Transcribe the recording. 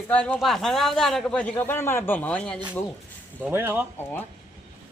પાછા ના આવતા ને કે પછી ખબર ને મારે ભમાવાની આજે બહુ. ભમાઈ આવો. ઓવા.